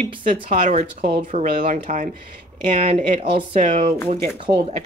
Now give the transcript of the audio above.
Keeps its hot or it's cold for a really long time. And it also will get cold.